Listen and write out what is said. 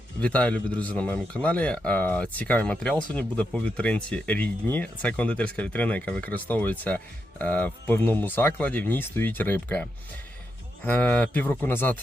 Вітаю, любі друзі, на моєму каналі. Цікавий матеріал сьогодні буде по вітринці "Рідні". Це кондитерська вітрина, яка використовується в пивному закладі. В ній стоїть рибка. Півроку назад.